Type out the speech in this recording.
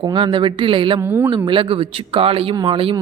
அந்த வெற்றிலையில் 3 மிளகு வச்சு காலையும் மாலையும்.